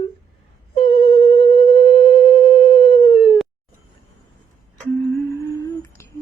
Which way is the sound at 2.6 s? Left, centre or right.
Centre.